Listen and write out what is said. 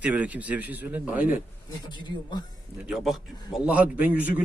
Diye böyle kimseye bir şey söylenmiyor. Aynen. Ne giriyorum ha? Ya bak vallahi ben yüzü.